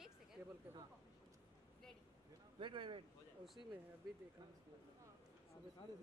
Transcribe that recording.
एक second. Cable cable. Ready. Wait wait wait. उसी में है, अभी देखा।